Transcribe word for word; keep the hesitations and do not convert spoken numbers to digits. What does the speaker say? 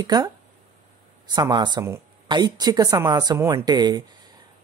సమాసము. ఐచ్ఛిక సమాసము అంటే